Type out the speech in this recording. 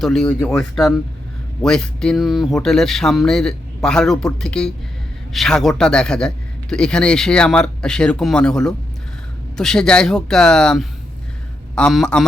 ওই যে ওয়েস্টিন হোটেলের সামনের পাহাড়ের উপর থেকেই সাগরটা দেখা যায়। তো এখানে এসে আমার সেরকম মনে হলো। তো সে যাই হোক, আমার।